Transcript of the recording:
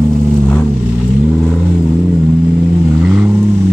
(no speech)